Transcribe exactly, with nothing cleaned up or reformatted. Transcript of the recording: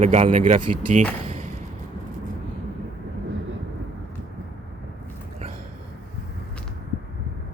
Legalne graffiti.